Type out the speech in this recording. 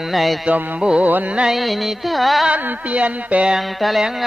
ให้สมบูรณ์ในนิทานเปลี่ยนแปลงแถลง